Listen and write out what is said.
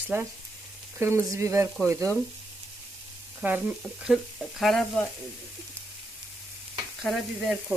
Kırmızı biber koydum. Karabiber koydum.